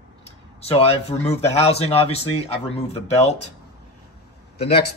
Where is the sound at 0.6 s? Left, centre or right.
Centre.